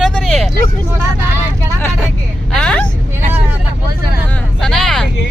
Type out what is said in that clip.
ಹೇಳಿದ್ರಿ? ಆ? ಸನಾ.